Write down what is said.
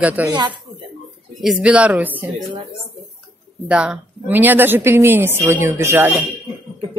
Готовить. Из Беларуси. Да. У меня даже пельмени сегодня убежали.